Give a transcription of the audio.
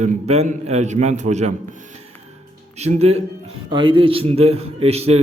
Ben Ercüment Hocam. Şimdi aile içinde eşler